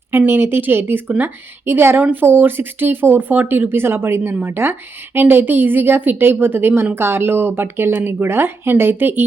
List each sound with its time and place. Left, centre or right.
0.3 s speech: right